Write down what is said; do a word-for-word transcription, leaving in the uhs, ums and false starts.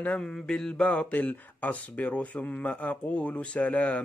بالباطل، أصبر ثم أقول سلام.